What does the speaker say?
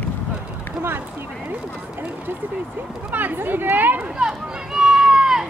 Come on, Steven. Anything, just a base hit. Come on, Steven! Go, Steven!